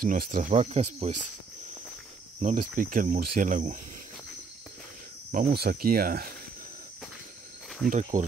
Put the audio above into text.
Nuestras vacas, pues, no les pique el murciélago. Vamos aquí a un recorrido.